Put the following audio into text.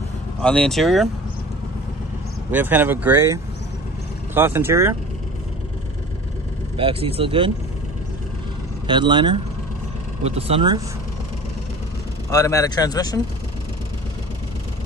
On the interior, we have kind of a gray cloth interior. Back seats look good. Headliner with the sunroof. Automatic transmission.